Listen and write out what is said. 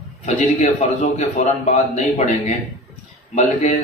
फजर के फ़र्ज़ों के फ़ौरन बाद नहीं पढ़ेंगे, बल्कि।